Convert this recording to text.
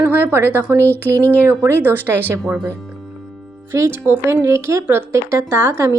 হয়ে পড়ে তখন এই ক্লিনিংয়ের ওপরেই দোষটা এসে পড়বে। ফ্রিজ ওপেন রেখে প্রত্যেকটা তাক আমি